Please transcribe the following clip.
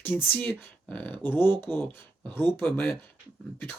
В кінці уроку групи ми підходимо.